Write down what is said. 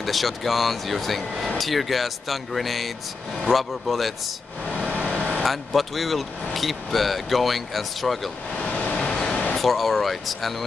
The shotguns, using tear gas, stun grenades, rubber bullets, but we will keep going and struggle for our rights. And.